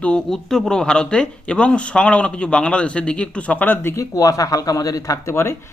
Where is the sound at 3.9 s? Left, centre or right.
Left.